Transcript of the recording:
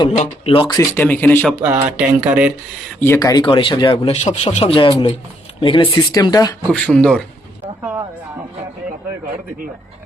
Lock system, এখানে সব ট্যাঙ্কারের ইয়ে ক্যারি করে সব জায়গাগুলো, সব সব সব জায়গাগুলোই। এখানে সিস্টেমটা খুব সুন্দর।